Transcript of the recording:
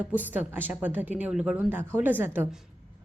पुस्तक अशा पद्धतीने उलगडून दाखवलं जातं.